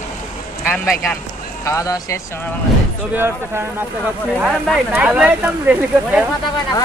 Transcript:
খান ভাই খান, খাওয়া দাওয়া শেষ সোনার বাংলাদেশ। তো ভিউয়ার্স, এখানে নাস্তা খাচ্ছি। ভাই।